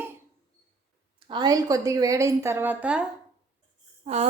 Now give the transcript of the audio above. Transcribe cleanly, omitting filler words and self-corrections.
Oil కొద్దిగా వేడైన తర్వాత.